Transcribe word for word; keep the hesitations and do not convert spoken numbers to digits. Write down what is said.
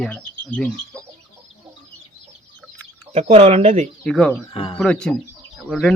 దీన్ని తక్కువ రావాలంటే అది. ఇగో ఇప్పుడు వచ్చింది రెండు.